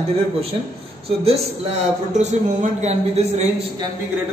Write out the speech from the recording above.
Anterior position. So this protrusive movement can be, this range can be greater.